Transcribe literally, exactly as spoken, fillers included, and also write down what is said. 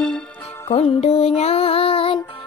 കൊണ്ടു ഞാൻ.